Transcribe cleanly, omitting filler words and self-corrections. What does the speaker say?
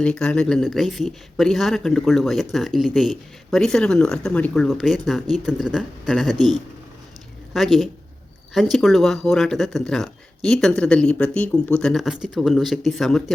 ಕಾರಣಗಳನ್ನು ಗ್ರಹಿಸಿ ಪರಿಹಾರ ಕಂಡುಕೊಳ್ಳುವ ಯತ್ನ ಇಲ್ಲಿದೆ. ಪರಿಸರವನ್ನು ಅರ್ಥ ಮಾಡಿಕೊಳ್ಳುವ ಪ್ರಯತ್ನ ಈ ತಂತ್ರದ ತಳಹದಿ. ಹಾಗೆ ಹಂಚಿಕೊಳ್ಳುವ ಹೋರಾಟದ ತಂತ್ರ. ಈ ತಂತ್ರದಲ್ಲಿ ಪ್ರತಿ ಗುಂಪು ತನ್ನ ಅಸ್ತಿತ್ವವನ್ನು, ಶಕ್ತಿ ಸಾಮರ್ಥ್ಯ.